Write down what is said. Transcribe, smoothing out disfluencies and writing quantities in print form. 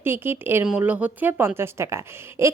Ticket এর মূল্য হচ্ছে 50 টাকা।